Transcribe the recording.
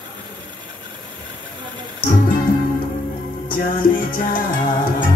जाने जा।